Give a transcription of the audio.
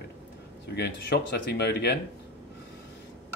So we go into shot setting mode again.